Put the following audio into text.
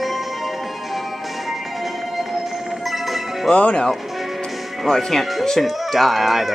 Oh no. Well, I shouldn't die either.